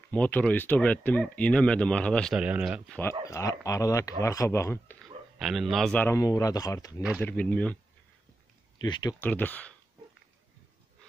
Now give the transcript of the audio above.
Motoru istop ettim, inemedim arkadaşlar. Yani aradaki farka bakın. Yani nazara mı uğradık artık nedir bilmiyorum. Düştük kırdık.